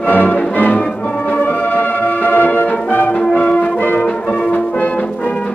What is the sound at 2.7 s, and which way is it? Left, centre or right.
Music, left.